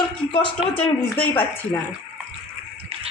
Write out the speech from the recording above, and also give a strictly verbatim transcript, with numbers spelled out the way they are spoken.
কি কষ্ট হচ্ছে আমি বুঝতেই পারছি না।